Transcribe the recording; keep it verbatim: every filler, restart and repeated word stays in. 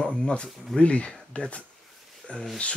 I'm not really that uh,